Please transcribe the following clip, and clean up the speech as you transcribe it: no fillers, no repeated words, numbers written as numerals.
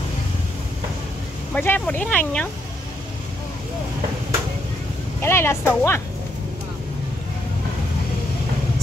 Mời cho em một ít hành nhá. Cái này là sấu à?